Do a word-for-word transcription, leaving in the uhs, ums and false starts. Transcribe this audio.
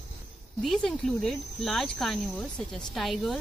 These included large carnivores such as tigers,